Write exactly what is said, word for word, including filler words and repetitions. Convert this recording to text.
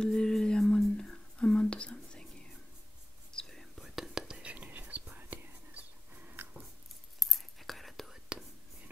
Literally, I'm on, I'm onto something here. It's very important that I finish this part here. This, I, I gotta do it, you know.